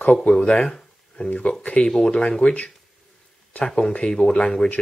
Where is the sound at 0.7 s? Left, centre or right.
Centre.